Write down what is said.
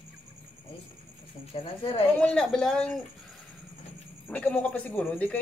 Ay, pasensya na, sir, ay. Amo na bala, hindi kamo kapasiguro, di kay.